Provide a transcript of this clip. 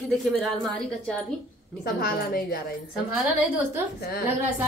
देखिए मेरा अलमारी का चाबी संभाला नहीं जा रहा है, संभाला नहीं दोस्तों, लग रहा है।